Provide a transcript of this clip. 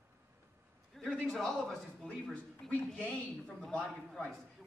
There are things that all of us as believers, we gain from the body of Christ.